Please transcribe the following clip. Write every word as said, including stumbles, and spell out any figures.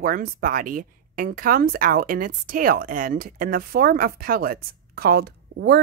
Worm's body and comes out in its tail end in the form of pellets called worm.